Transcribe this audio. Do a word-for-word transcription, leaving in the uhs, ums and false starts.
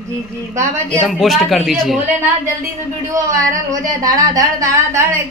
जी जी बाबा जी, एकदम बूस्ट कर दीजिए। भोलेनाथ जल्दी से वीडियो वायरल हो जाए, धड़ाधड़ धड़ाधड़।